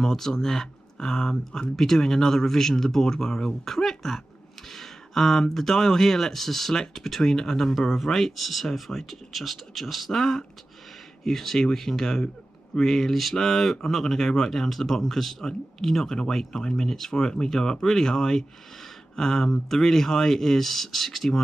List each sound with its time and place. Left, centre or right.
0.0 s speech: centre